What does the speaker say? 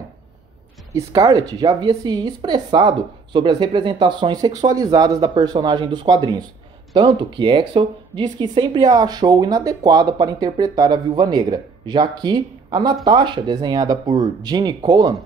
Scarlett já havia se expressado sobre as representações sexualizadas da personagem dos quadrinhos, tanto que Axel diz que sempre a achou inadequada para interpretar a Viúva Negra, já que a Natasha, desenhada por Gene Colan,